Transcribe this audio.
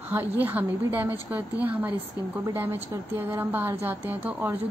हाँ, ये हमें भी डैमेज करती हैं, हमारी स्किन को भी डैमेज करती है अगर हम बाहर जाते हैं तो। और जो